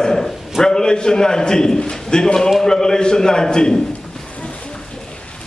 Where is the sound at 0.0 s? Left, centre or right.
Centre.